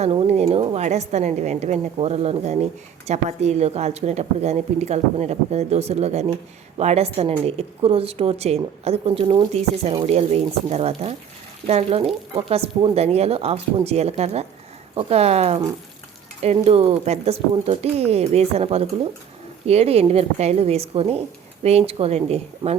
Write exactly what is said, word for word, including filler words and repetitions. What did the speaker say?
నూనె నేను వాడేస్తానండి వెంట వెంటనే కూరల్లోను కానీ, చపాతీలు కాల్చుకునేటప్పుడు కానీ, పిండి కలుపుకునేటప్పుడు కానీ, దోశల్లో కానీ వాడేస్తానండి. ఎక్కువ రోజు స్టోర్ చేయను. అది కొంచెం నూనె తీసేసాను వడియాలు వేయించిన తర్వాత. దాంట్లోని ఒక స్పూన్ ధనియాలు, హాఫ్ స్పూన్ జీలకర్ర, ఒక రెండు పెద్ద స్పూన్ తోటి వేరుశనగ పలుకులు, ఏడు ఎండుమిరపకాయలు వేసుకొని వేయించుకోవాలండి. మంట.